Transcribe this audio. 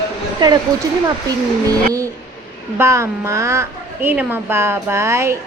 ఇక్కడ కూర్చుంది మా పిన్ని, బామ్మ, ఈయన మా బాబాయ్.